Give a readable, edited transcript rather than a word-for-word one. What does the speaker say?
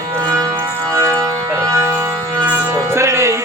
సరే.